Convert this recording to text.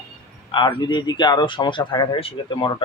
আর যদি এদিকে আরও সমস্যা থাকে সেক্ষেত্রে মোটরটা।